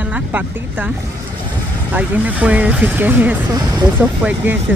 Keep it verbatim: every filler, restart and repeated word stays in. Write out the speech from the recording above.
En las patitas. ¿Alguien me puede decir qué es eso? Eso fue que se